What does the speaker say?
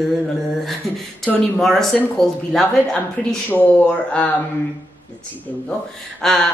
Toni Morrison called Beloved. I'm pretty sure, let's see, there we go.